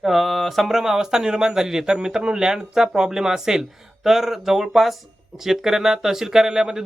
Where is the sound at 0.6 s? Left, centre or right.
Centre.